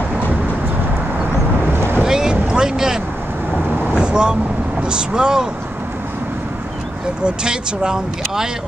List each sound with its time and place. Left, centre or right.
1.7 s boat: right
2.0 s boat: centre
2.5 s speech: centre
3.9 s vehicle: centre
4.8 s speech: centre
7.2 s speech: centre